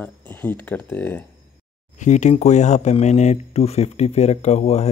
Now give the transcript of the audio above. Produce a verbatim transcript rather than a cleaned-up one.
Heat करते हैं। Heating को यहाँ पे मैंने टू फिफ्टी पे रखा हुआ है।